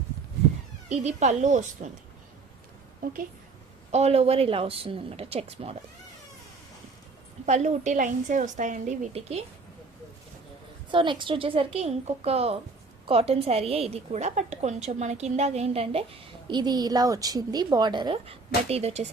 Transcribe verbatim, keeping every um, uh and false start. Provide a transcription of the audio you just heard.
ఇది పళ్ళు వస్తుంది. Okay, all over ఇలా వస్తుంది అనమాట చెక్స్ మోడల్. పళ్ళు ఉట్టి లైన్సే వస్తాయండి వీటికి. సో నెక్స్ట్ వచ్చేసరికి ఇంకొక కాటన్ శారీయే ఇది కూడా. బట్ కొంచెం మనకి ఇందాక ఏంటంటే ఇది ఇలా వచ్చింది బార్డర్, బట్ ఇది వచ్చేసరికి.